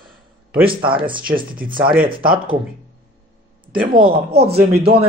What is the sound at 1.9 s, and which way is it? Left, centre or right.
Speech, right.